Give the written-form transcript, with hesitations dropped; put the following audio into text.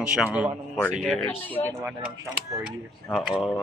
Siyang Gawa ng 4 years. senior high school, ginawa na lang siyang 4 years. Oo.